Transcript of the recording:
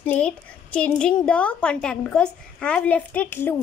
Plate, changing the contact because I have left it loose.